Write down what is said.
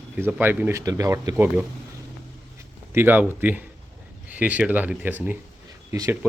हिचं पाय बी निष्ठल भ्या वाटते कोब्यो. ती गाव होती. ही शेट झाली त्यासनी. ही शेट.